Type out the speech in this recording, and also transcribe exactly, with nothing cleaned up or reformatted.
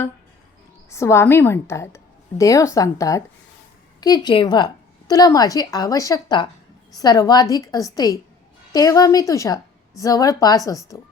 स्वामी म्हणतात, देव सांगतात की जेव्हा तुला माझी आवश्यकता सर्वाधिक असते तेव्हा मी तुझ्या जवळपास असतो.